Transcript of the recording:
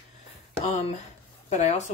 But I also